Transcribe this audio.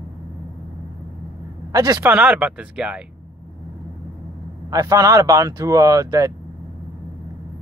I just found out about this guy. I found out about him through that.